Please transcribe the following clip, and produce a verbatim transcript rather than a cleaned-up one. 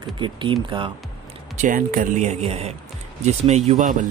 Cricket team का चयन कर लिया गया है, जिसमें युवा बल्लेबाज।